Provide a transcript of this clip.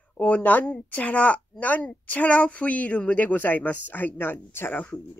なんちゃら、なんちゃらフィルムでございます。はい、なんちゃらフィルム。